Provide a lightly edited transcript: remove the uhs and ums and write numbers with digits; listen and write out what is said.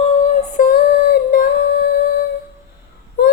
Hosanna.